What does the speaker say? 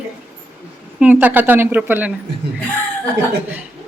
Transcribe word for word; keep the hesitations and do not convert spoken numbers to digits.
ಹ್ಞೂ, ತಕತಾವ ನಿಮ್ಮ ಗ್ರೂಪಲ್ಲೇನ.